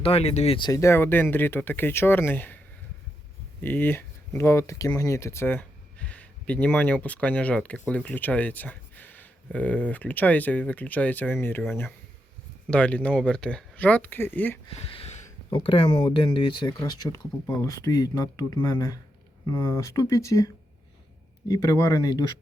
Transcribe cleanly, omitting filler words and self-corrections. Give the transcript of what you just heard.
Далі дивіться, йде один дріт отакий чорний і два отакі магніти. Це піднімання, опускання жатки, коли включається. Включається і виключається вимірювання. Далі на оберти жатки і окремо один, дивіться, якраз чітко попало, стоїть тут в мене на ступіці і приварений до.